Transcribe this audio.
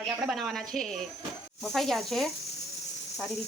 આજે આપણે બનાવવાના છે. બફાઈ ગયા છે સારી રીતે.